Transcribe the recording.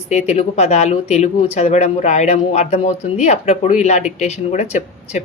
తెలుగు పదాలు, తెలుగు చదవడము, రాయడము అర్థమవుతుంది. అప్పుడప్పుడు ఇలా డిక్టేషన్ కూడా.